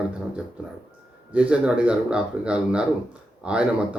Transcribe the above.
అని చెప్తున్నాడు. జయచంద్రారెడ్డి గారు కూడా ఆఫ్రికాలో ఉన్నారు. ఆయన మా